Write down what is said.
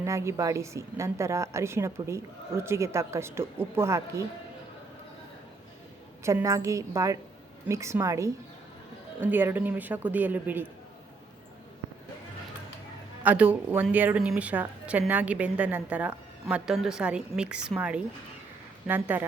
ಚೆನ್ನಾಗಿ ಬಾಡಿಸಿ. ನಂತರ ಅರಿಶಿಣ ಪುಡಿ, ರುಚಿಗೆ ತಕ್ಕಷ್ಟು ಉಪ್ಪು ಹಾಕಿ ಚೆನ್ನಾಗಿ ಮಿಕ್ಸ್ ಮಾಡಿ ಒಂದೆರಡು ನಿಮಿಷ ಕುದಿಯಲು ಬಿಡಿ. ಅದು ಒಂದೆರಡು ನಿಮಿಷ ಚೆನ್ನಾಗಿ ಬೆಂದ ನಂತರ ಮತ್ತೊಂದು ಸಾರಿ ಮಿಕ್ಸ್ ಮಾಡಿ. ನಂತರ.